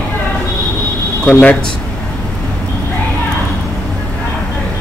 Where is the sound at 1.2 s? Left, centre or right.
Centre.